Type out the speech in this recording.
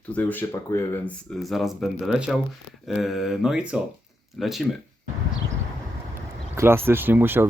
Tutaj już się pakuję, więc zaraz będę leciał. No i co? Lecimy. Klasycznie musiał.